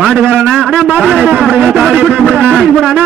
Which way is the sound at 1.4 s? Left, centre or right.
Centre.